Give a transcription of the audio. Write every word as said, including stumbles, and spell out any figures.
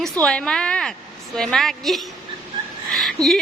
สวยมาก สวยมากยิ้ม ยิ้ม.